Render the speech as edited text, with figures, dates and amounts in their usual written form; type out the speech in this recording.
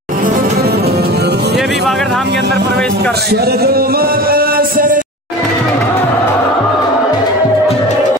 ये भी बागड़ धाम के अंदर प्रवेश कर रहे हैं।